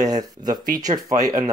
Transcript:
With the featured fight.